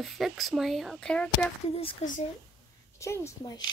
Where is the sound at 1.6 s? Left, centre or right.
Left.